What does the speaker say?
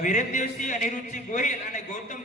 વિરમદેવસિંહ અનિરુદ્ધસિંહ ગોહિલ અને ગૌતમ.